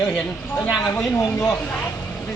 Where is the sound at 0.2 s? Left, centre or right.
Centre.